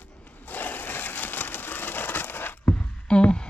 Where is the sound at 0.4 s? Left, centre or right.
Left.